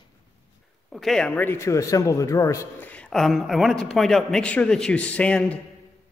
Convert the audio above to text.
Okay, I'm ready to assemble the drawers. I wanted to point out, make sure that you sand